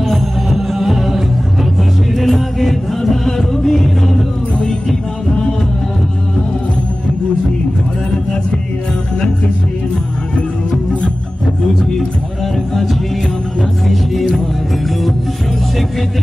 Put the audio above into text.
আকাশের লাগে ধাঁধা, রবির আলোয় কি বাধা, বুঝি ধরার কাছে আপনাকে সে মাগলো, বুঝি ধরার কাছে আপনাকে সে মাগলো। সর্ষে খেতে।